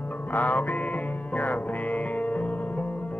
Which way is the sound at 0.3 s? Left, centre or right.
Left.